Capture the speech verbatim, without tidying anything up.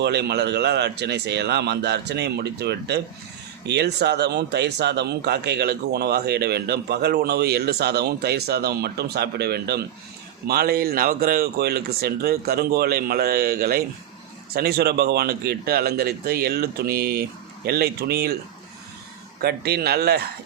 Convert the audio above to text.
மலர்களால் அர்ச்சனை செய்யலாம். அந்த அர்ச்சனையை முடித்துவிட்டு எள் சாதமும் தயிர் சாதமும் காக்கைகளுக்கு உணவாக இட வேண்டும். பகல் உணவு எள்ளு சாதமும் தயிர் சாதமும் மட்டும் சாப்பிட வேண்டும். மாலையில் நவக்கிரக கோயிலுக்கு சென்று கருங்குவளை மலர்களை சனீஸ்வர பகவானுக்கு இட்டு அலங்கரித்து எள்ளு துணி எள்ளை துணியில் கட்டி நல்ல.